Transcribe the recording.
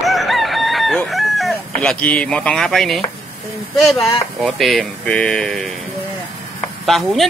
Bu, ini lagi motong apa ini? Tempe, Pak. Oh, tempe. Iya. Tahunya.